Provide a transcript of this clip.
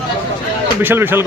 বিশাল বিশাল।